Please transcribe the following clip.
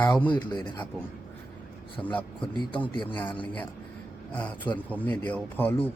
ามืดเลยนะครับผม สำหรับคนที่ต้องเตรียมงานอะไรเงี้ย ส่วนผมเนี่ยเดี๋ยวพอลูก